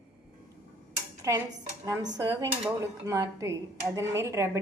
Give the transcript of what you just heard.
Friends, நாம் serving பவுலுக்கு மாற்றி அதன் மேல் ரபடி.